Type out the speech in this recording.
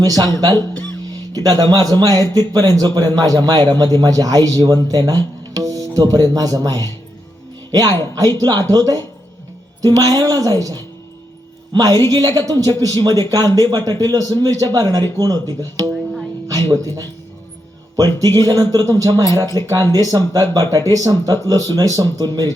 तुम्ही सांगताल की दादा, माझं माहेर तिथपर्यंत, जोपर्यंत माझ्या माहेरामध्ये माझी आई जिवंत आहे ना, तोपर्यंत माझं माहेर. ए आई, आई तुला आठवत आहे, तुम्ही माहेराला जायच्या, माहेरी गेल्या का तुमच्या पिशीमध्ये कांदे, बटाटे, लसूण, मिरच्या भरणारी कोण होती का? आई होती ना. पण ती गेल्यानंतर तुमच्या माहेरातले कांदे संपतात, बटाटे संपतात, लसूणही संपतो, मिरच्या.